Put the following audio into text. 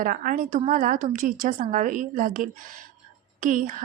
आणि तुम्हाला तुमची इच्छा सांगावी लागेल की.